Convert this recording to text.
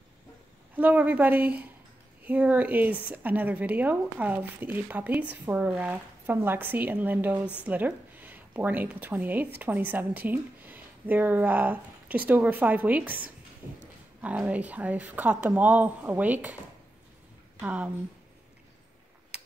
Hello everybody. Here is another video of the 8 puppies from Lexi and Lindo's litter, born April 28th, 2017. They're just over 5 weeks. I've caught them all awake.